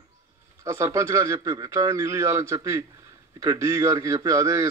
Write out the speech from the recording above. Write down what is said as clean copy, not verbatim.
ఆ సర్పంచ్ గారు చెప్పారు ఎట్లా నీళ్ళు ఇవ్వాలని చెప్పి ఇక్కడ డి గారికి చెప్పి అదే.